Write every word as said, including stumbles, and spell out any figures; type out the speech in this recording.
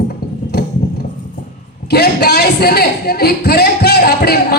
કે ગાય છે ને એ ખરેખર આપણી.